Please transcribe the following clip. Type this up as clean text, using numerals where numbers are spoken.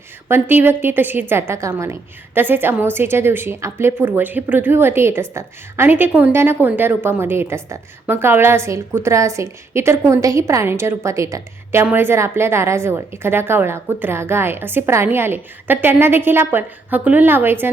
पण ती व्यक्ती तशीच जाता कामा नये. तसेच अमावस्येच्या दिवशी आपले पूर्वज हे पृथ्वीवरती येत असतात आणि ते कोणत्या ना कोणत्या रूपामध्ये येत असतात. मग कावळा असेल, कुत्रा असेल, इतर कोणत्याही प्राण्यांच्या रूपात येतात. त्यामुळे जर आपल्या दाराजवळ एखादा कावळा, कुत्रा, गाय असे प्राणी आले तर त्यांना देखील आपण हकलून लावायचं.